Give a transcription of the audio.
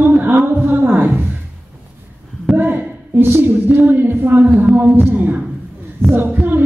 All of her life. And she was doing it in front of her hometown. So coming